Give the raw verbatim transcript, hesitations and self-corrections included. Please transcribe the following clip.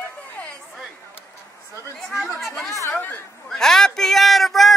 Wait, seventeen or twenty-seven? Happy anniversary!